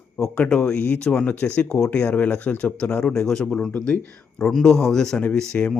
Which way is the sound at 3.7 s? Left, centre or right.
Centre.